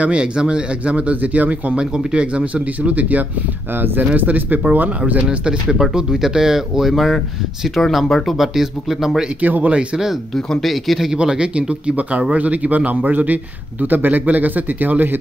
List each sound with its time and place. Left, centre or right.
0.0 s a man's voice: right
1.8 s a man's voice: right
2.4 s speech: right
3.7 s a man's voice: right
5.4 s a man's voice: right
9.4 s a man's voice: right
10.6 s speech: centre
11.1 s a man's voice: right